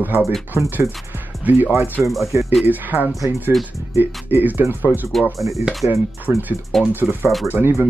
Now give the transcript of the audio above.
Of how they've printed the item. Again, it is hand painted, it is then photographed, and it is then printed onto the fabric. And even